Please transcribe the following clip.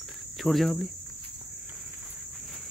छोड़ देना अपनी।